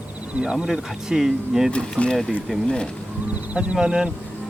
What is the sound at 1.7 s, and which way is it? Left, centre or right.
Speech, left.